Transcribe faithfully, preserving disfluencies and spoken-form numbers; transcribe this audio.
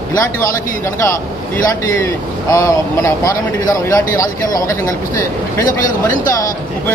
ఇలాంటి వాళ్ళకి కనుక ఇలాంటి ఆ, మన పార్లమెంట్ విధానం, ఇలాంటి రాజకీయాల్లో అవకాశం కల్పిస్తే పేద ప్రజలకు మరింత ఉపయోగ.